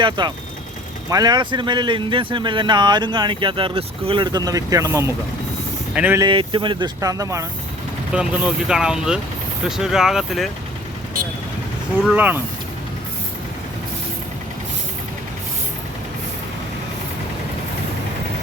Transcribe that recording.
മലയാള സിനിമയിലെ, ഇന്ത്യൻ സിനിമയിൽ തന്നെ ആരും കാണിക്കാത്ത റിസ്കുകൾ എടുക്കുന്ന വ്യക്തിയാണ് മമ്മൂക്ക. അതിന് വലിയ ഏറ്റവും വലിയ ദൃഷ്ടാന്തമാണ് ഇപ്പോൾ നമുക്ക് നോക്കി കാണാവുന്നത്. തൃശ്ശൂർ രാഗത്തിൽ ഫുള്ളാണ്.